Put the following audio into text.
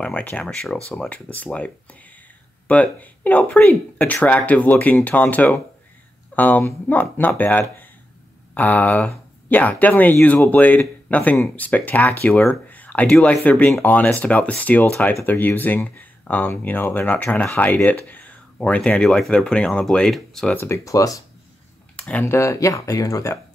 Why my camera struggles so much with this light. But, you know, pretty attractive looking Tanto. Not bad. Yeah, definitely a usable blade. Nothing spectacular. I do like they're being honest about the steel type that they're using. You know, they're not trying to hide it or anything. I do like that they're putting it on the blade, so that's a big plus. And yeah, I do enjoy that.